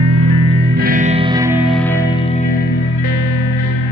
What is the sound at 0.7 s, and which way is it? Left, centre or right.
Music, right.